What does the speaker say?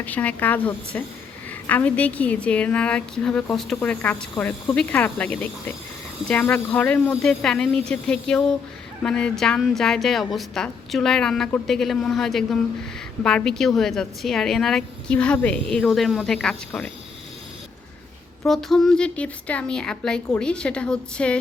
কনস্ট্রাকশনে কাজ হচ্ছে। আমি দেখি যে এনারা কীভাবে কষ্ট করে কাজ করে, খুবই খারাপ লাগে দেখতে যে আমরা ঘরের মধ্যে ফ্যানের নিচে থেকেও মানে যান যায় যায় অবস্থা, চুলায় রান্না করতে গেলে মনে হয় যে একদম বারবিকিউ হয়ে যাচ্ছি, আর এনারা কিভাবে এই রোদের মধ্যে কাজ করে। প্রথম যে টিপসটা আমি অ্যাপ্লাই করি সেটা হচ্ছে